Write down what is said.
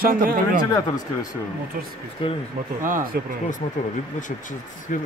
Это вентиляторы, скорее всего. Мотор спит. Скорее, мотор. А. Все правильно. Скорость мотора. Значит,